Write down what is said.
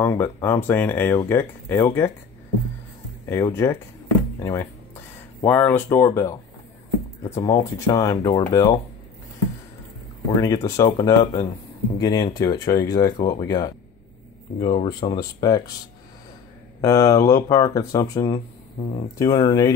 But I'm saying Aogek. Anyway, wireless doorbell. It's a multi-chime doorbell. We're gonna get this opened up and get into it, show you exactly what we got. Go over some of the specs. Low power consumption, 280